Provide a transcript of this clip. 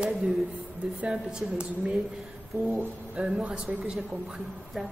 De faire un petit résumé pour me rassurer que j'ai compris.